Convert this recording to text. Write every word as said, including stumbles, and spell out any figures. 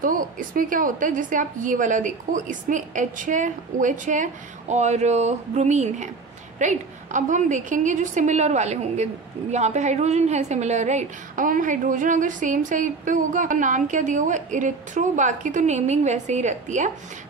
तो इसमें क्या होता है, जैसे आप ये वाला देखो, इसमें H है, O H है और ब्रोमीन है, राइट। अब हम देखेंगे जो सिमिलर वाले होंगे, यहाँ पे हाइड्रोजन है सिमिलर, राइट। अब हम हाइड्रोजन अगर सेम साइड पे होगा, नाम क्या दिया हुआ है, इरिथ्रो, बाकी तो नेमिंग वैसे ही रहती है।